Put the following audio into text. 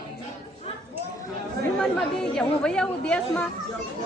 વિમાનમાં બેસી ગયા. હું વહી આવું દેશમાં.